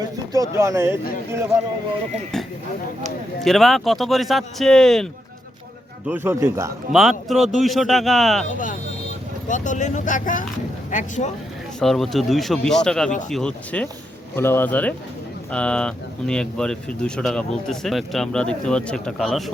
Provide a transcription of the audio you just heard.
তো জানে এসি দিলে ভালো ওরকম। কেরবা কত করে চাচ্ছেন? 200 টাকা। মাত্র 200 টাকা। কত লেনু কাকা? 100। সর্বোচ্চ 220 টাকা বিক্রি হচ্ছে খোলা বাজারে। উনি একবারে ফির 200 টাকা বলতেছে। একটা আমরা দেখতে পাচ্ছি একটা কালার।